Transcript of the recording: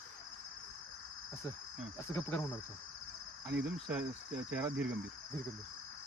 असं. असं गप्प होणार सर. आणि एकदम चेहरा धीरगंभीर. दीर्घ.